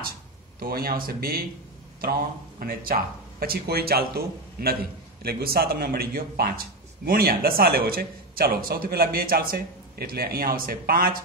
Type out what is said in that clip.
તો અહીંયા આવશે 2, 3 અને 4, પછી કોઈ ચાલતું નથી, એટલે ગુસ્સા તમને મળી ગયો 5. ગુણ્યા લસા લેવો છે. ચાલો, સૌથી પહેલા 2 ચાલશે, એટલે અહીંયા આવશે 5.